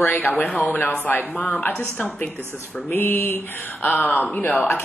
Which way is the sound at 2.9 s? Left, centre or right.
Left.